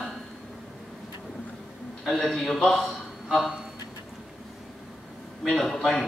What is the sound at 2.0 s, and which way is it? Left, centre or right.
A man's voice, centre.